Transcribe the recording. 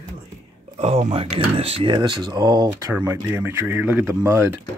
Really? Oh my goodness. Yeah, this is all termite damage right here. Look at the mud.